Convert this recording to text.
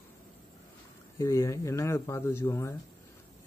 இது என்னங்க பார்த்து வச்சுக்கோங்க.